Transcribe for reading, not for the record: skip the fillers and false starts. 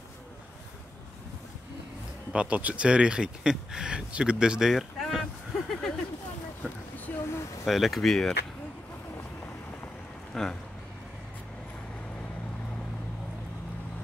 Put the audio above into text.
Bateau تاريخي. شو قداش داير؟ لا كبير.